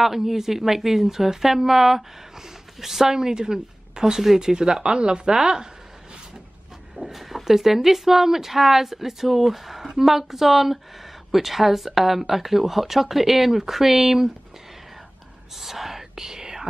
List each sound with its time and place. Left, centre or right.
0.0 s speech: centre
7.0 s speech: centre
15.5 s whispering: centre